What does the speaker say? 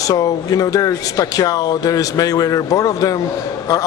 So, you know, there's Pacquiao, there is Mayweather. Both of them are